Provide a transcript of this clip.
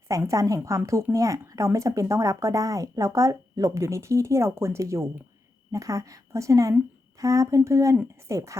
แสงจันทร์แห่งความทุกข์เนี่ยเราไม่จำเป็นต้องรับก็ได้ เราก็หลบอยู่ในที่ที่เราควรจะอยู่ นะคะ เพราะฉะนั้นถ้าเพื่อนๆเสพข่าว